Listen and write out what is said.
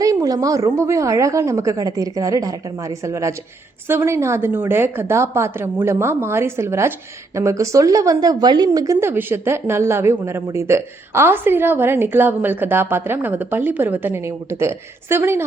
மூலமா ரொம்பவே அழகா நமக்கு கடத்தி இருக்கிறாரு டைரக்டர் மாரி செல்வராஜ். சிவனைநாதனோட கதாபாத்திரம் மூலமா மாரி செல்வராஜ் நமக்கு சொல்ல வந்த வலி மிகுந்த விஷயத்தை நல்லாவே உணர முடியுது. ஆசிரியரா வர நிகிலா விமல் கதாபாத்திரம் நமது பள்ளி பருவத்தை நினைவூட்டுது. சிவனை.